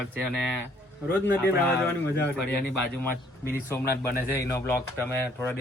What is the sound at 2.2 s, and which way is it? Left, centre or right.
Speech, centre.